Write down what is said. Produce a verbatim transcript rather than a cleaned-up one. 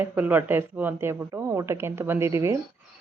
Full ಹೊಟ್ಟೆ ಹಸಿವು ಅಂತ ಹೇಳ್ಬಿಟ್ಟು ಊಟಕ್ಕೆ ಅಂತ ಬಂದಿದ್ದೀವಿ.